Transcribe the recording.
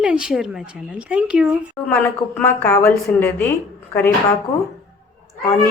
And share my channel. Thank you. మనకు ఉప్మా కావాల్సిండేది కరివేపాకు, onion.